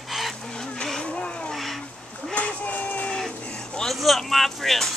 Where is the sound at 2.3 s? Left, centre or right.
Left.